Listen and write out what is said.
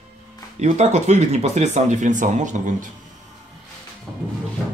И вот так вот выглядит непосредственно сам дифференциал. Можно вынуть.